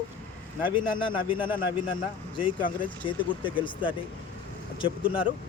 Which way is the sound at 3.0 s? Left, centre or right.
Centre.